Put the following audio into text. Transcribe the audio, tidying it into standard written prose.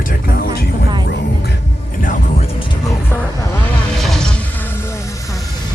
Technology went rogue and algorithms took มี over. โต๊ะแบบว่าวางของข้างๆด้วยนะคะ